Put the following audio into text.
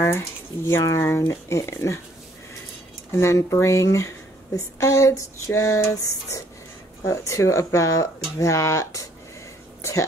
Yarn in. And then bring this edge just up to about that tip.